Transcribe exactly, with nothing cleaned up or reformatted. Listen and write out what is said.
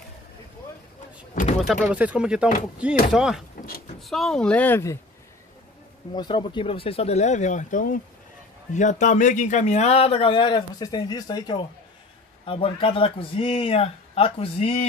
Vou mostrar pra vocês como que tá um pouquinho só. Só um leve. Vou mostrar um pouquinho pra vocês só de leve, ó. Então já tá meio que encaminhada, galera. Vocês têm visto aí que ó, a bancada da cozinha, a cozinha.